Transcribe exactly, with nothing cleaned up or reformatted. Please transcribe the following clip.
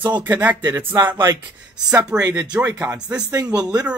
All connected. It's not like separated Joy-Cons. This thing will literally